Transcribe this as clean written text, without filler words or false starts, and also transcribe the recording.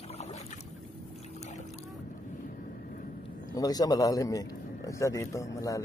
Nung isa malalim eh. Isa dito, malalim.